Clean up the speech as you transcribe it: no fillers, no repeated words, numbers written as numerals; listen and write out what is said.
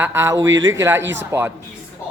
ROV หรือกีฬา e-sport?